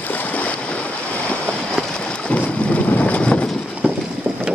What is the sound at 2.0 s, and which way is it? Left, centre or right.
Boat, left.